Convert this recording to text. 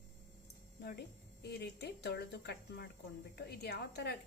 ನೋಡಿ, ಈ ರೀತಿ ತೊಳೆದು ಕಟ್ ಮಾಡ್ಕೊಂಡ್ಬಿಟ್ಟು ಇದು ಯಾವ ಥರ.